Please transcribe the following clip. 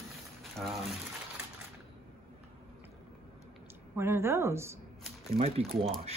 What are those? They might be gouache.